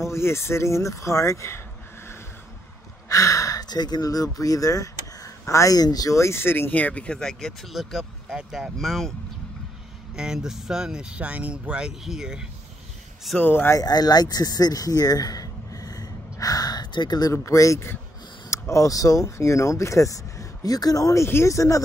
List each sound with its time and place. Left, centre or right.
0.0 s speech: left
3.1 s speech: left
5.8 s speech: left
6.1 s speech: left; by 9.1 s centre
10.1 s speech: centre
13.4 s speech: left
13.7 s a sound: left
17.3 s speech: left